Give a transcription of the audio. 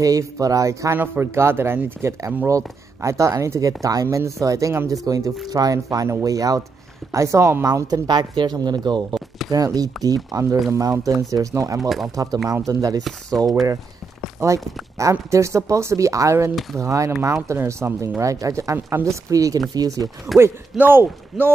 Cave, but I kind of forgot that I need to get emerald. I thought I need to get diamonds, so I think I'm just going to try and find a way out. I saw a mountain back there, so I'm gonna go. Currently deep under the mountains. There's no emerald on top of the mountain. That is so rare. Like, there's supposed to be iron behind a mountain or something, right? I'm just pretty confused here. Wait, no! No!